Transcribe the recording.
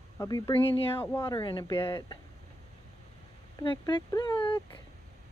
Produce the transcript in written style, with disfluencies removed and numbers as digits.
I'll be bringing you out water in a bit. Black, black, black.